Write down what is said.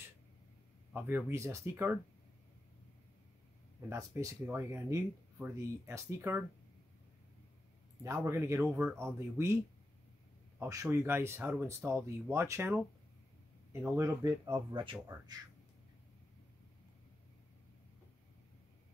Of your Wii's SD card. And that's basically all you're going to need for the SD card. Now we're going to get over on the Wii. I'll show you guys how to install the WA channel and a little bit of RetroArch.